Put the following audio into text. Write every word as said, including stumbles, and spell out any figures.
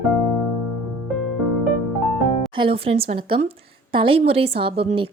Hello friends, வணக்கம். தலைமுறை சாபம் நீக்க.